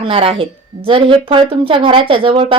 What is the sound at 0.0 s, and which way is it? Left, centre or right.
A woman's voice, right.